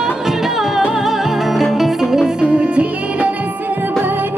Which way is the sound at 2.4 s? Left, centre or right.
Centre.